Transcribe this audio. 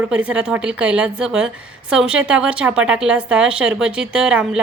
परिसरात हॉटेल कैलासजवळ संशयितावर छापा टाकला असता शरबजीत रामलाल.